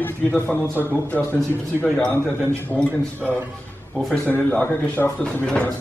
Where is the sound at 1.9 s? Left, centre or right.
Centre.